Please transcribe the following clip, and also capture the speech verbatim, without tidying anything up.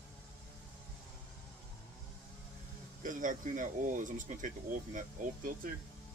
Because of how clean that oil is, I'm just gonna take the oil from that old filter.